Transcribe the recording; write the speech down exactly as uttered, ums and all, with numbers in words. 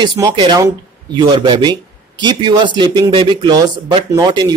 Smoke around your baby. Keep your sleeping baby close but not in.